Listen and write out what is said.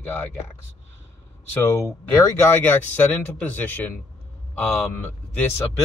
Gygax. So Gary Gygax set into position this ability.